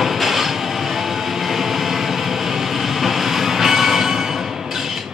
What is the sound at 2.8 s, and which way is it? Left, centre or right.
Train, centre.